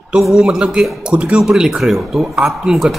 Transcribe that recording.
तो वो मतलब कि खुद के ऊपर लिख रहे हो तो आत्मकथा।